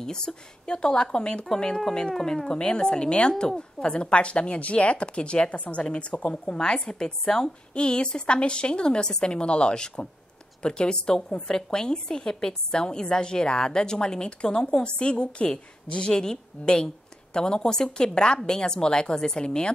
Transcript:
Isso, e eu tô lá comendo, comendo, comendo, comendo, comendo esse alimento, fazendo parte da minha dieta, porque dieta são os alimentos que eu como com mais repetição, e isso está mexendo no meu sistema imunológico, porque eu estou com frequência e repetição exagerada de um alimento que eu não consigo o quê? Digerir bem. Então, eu não consigo quebrar bem as moléculas desse alimento.